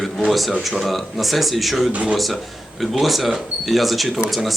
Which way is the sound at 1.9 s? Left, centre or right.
Right.